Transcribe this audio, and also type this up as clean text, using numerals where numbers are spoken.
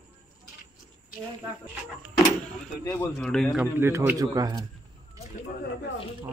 Loading complete हो चुका है।